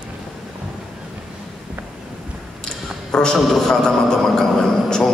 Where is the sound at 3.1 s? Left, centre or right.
Centre.